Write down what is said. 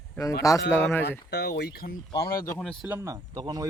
এবং গাছ লাগানো হয়েছে। মাঠটা ওইখান আমরা যখন এসেছিলাম না তখন ওই।